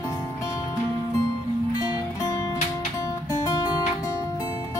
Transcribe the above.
(no speech)